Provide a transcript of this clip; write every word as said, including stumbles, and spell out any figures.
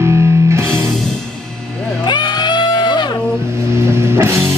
Yeah.